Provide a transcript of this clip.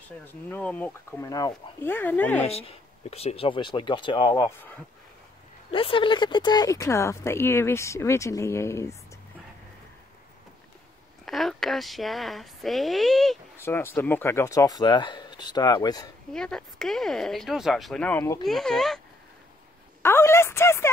See, there's no muck coming out. Yeah, I know. On this, because it's obviously got it all off. Let's have a look at the dirty cloth that you originally used. Oh gosh, yeah. See? So that's the muck I got off there to start with. Yeah, that's good. It does actually, now I'm looking at it. Oh, let's test it.